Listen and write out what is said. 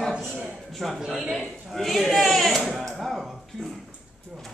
Chuck it. Eat it. Eat it! Oh, I'm too.